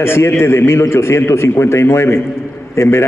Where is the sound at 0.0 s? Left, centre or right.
Left.